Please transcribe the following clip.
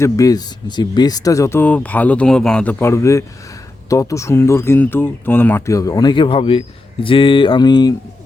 যে বেসটা যত ভালো তোমরা বানাতে পারবে তত সুন্দর কিন্তু তোমাদের মাটি হবে। অনেকে ভাবে যে আমি